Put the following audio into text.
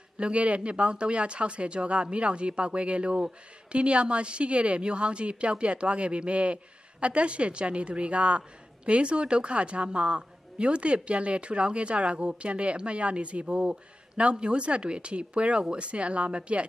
လွန်ခဲ့တဲ့နှစ်ပေါင်း 360 ကျော်က မီးတောင်ကြီးပေါက်ကွဲခဲ့လို့ ဒီနေရာမှာရှိခဲ့တဲ့ မြို့ဟောင်းကြီးပျောက်ပျက်သွားခဲ့ပေမဲ့ အသက်ရှင်ကျန်နေသူတွေက ဘေးဆိုးဒုက္ခကြားမှာ မြို့သစ်ပြန်လည်ထူထောင်ခဲ့ကြတာကို ပြန်လည်အမှတ်ရနေစေဖို့ နောက်မျိုးဆက်တွေအထိ ပွဲတော်ကို အစဉ်အလာမပျက်